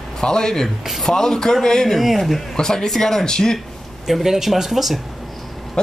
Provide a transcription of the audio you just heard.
Fala aí, amigo. Fala do Kirby aí, amigo. Merda. Consegue nem se garantir. Eu me garanti mais do que você.